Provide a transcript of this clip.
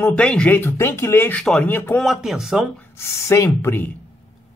Não tem jeito, tem que ler a historinha com atenção sempre.